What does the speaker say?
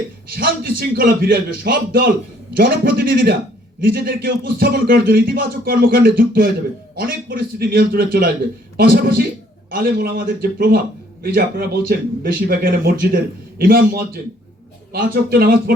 শান্তি শৃঙ্খলা ফিরে আসবে। সব দল জনপ্রতিনিধিরা নিজেদেরকে উপস্থাপন করার জন্য ইতিবাচক কর্মকাণ্ডে যুক্ত হয়ে যাবে, অনেক পরিস্থিতি নিয়ন্ত্রণে চলে আসবে। পাশাপাশি আলেম ওলামাদের যে প্রভাব, এই যে আপনারা বলছেন বেশিরভাগ এখানে মসজিদের ইমাম মুয়াজ্জিন পাঁচ ওয়াক্ত নামাজ।